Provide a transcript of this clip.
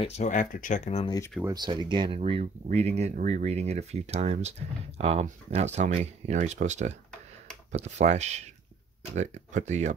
So after checking on the HP website again and rereading it and rereading it a few times, now it's telling me, you know, you're supposed to put the